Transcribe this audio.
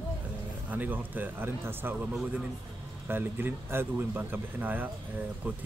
Aniga horta arrintaas saa ugama wadanin, raaligelin aad u weyn baan ka bixinayaa.